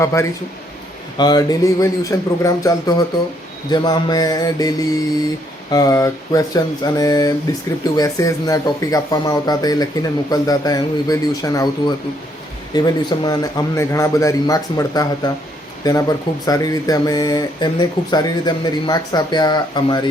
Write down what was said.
આભારી છું. Daily evaluation programme ચાલતો હતો, જેમાં અમે ડેલી ક્વેશ્ચન્સ અને ડિસ્ક્રિપ્ટિવ એસેઝના ટોપિક આપવામાં આવતા હતા, એ લખીને મોકલતા હતા. એનું ઇવેલ્યુએશન આવતું હતું. ઇવેલ્યુએશનમાં અમને ઘણા બધા રિમાર્ક્સ મળતા હતા. તેના પર ખૂબ સારી રીતે અમે એમને ખૂબ સારી રીતે અમને રિમાર્ક્સ આપ્યા અમારી.